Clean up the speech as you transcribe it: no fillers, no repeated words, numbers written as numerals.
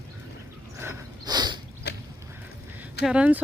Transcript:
कारण.